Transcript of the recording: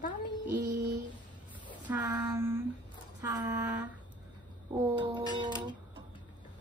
2, 3, 4, 5.